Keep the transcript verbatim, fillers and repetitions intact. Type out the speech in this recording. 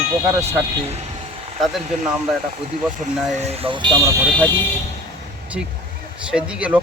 উপকারের স্বার্থে তাদের জন্য আমরা এটা প্রতি বছর ন্যায় ব্যবস্থা আমরা করে থাকি। ঠিক সেদিকে লক্ষ্য।